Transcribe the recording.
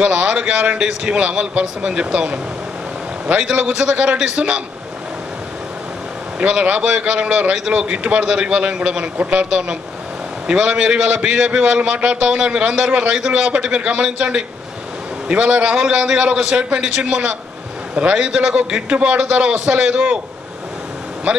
ఇవాళ 6 గ్యారంటీ స్కీములు అమలు పరుస్తామని చెప్తా ఉన్నాం. రైతులకు ఉచిత కరెంట్ ఇస్తున్నాం. ఇవాళ రాబోయే కాలంలో రైతులకు గిట్టుబాటు ధర ఇవ్వాలని కూడా మనం కొట్లాడుతూ ఉన్నాం. ఇవాళ మీరు బీజేపీ వాళ్ళు మాట్లాడుతూ ఉన్నారు, మీరు అందరూ రైతులు కాబట్టి మీరు గమనించండి. ఇవాళ రాహుల్ గాంధీ గారు ఒక స్టేట్మెంట్ ఇచ్చింది మొన్న, రైతులకు గిట్టుబాటు ధర వస్తలేదు. మరి.